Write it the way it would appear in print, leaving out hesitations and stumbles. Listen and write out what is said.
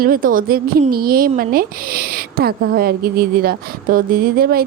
তো ওদেরকে নিয়েই মানে থাকা হয় আর কি দিদিরা। তো দিদিদের বাড়িতে।